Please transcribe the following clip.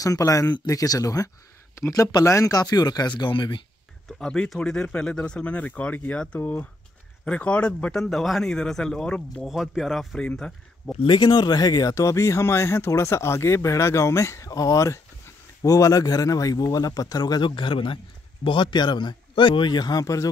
पलायन लेके चलो हैं, तो मतलब पलायन काफ़ी हो रखा है इस गांव में भी। तो अभी थोड़ी देर पहले दरअसल मैंने रिकॉर्ड किया तो रिकॉर्ड बटन दबा नहीं दरअसल, और बहुत प्यारा फ्रेम था लेकिन और रह गया। तो अभी हम आए हैं थोड़ा सा आगे बेहड़ा गांव में, और वो वाला घर है ना भाई, वो वाला पत्थरों का जो घर बना है बहुत प्यारा बना है। तो यहाँ पर जो